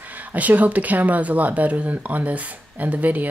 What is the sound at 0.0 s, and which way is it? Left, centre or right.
Speech, right.